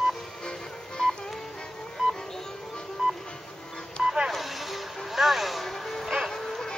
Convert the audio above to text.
10, 9, 8.